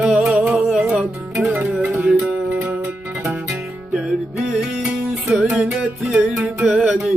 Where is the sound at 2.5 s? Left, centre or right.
Right.